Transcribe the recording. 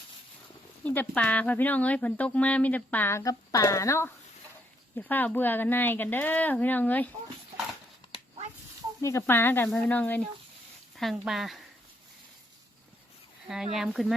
มีแต่ปลาพ่อพี่น้องเอ้ย ฝนตกมามีแต่ปลากับปลาเนาะ อย่าฟ้าวเบื่อกันนายกันเด้อพี่น้องเอ้ย นี่กับปลากันพ่อพี่น้องเอ้ย นี่ ทางปลา หายามขึ้นมา